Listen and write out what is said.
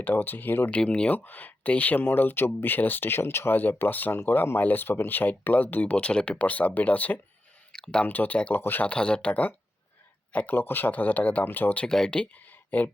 এটা হচ্ছে hero dream নিও, 23-এর model, 24-এর registration, 6000 plus run করা, মাইলেজ পাবেন 60 প্লাস, 2 বছরের পেপারস আপডেট আছে। দাম হচ্ছে 1,07,000 টাকা। 1,07,000 টাকা দাম চাওয়া হচ্ছে গাড়িটি। এর।